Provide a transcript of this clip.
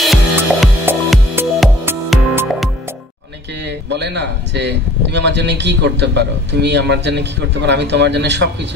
অনেকে বলে না যে তুমি আমার জন্য কি করতে পারো, তুমি আমার জন্য কি করতে পারো, আমি তোমার জন্য সবকিছু।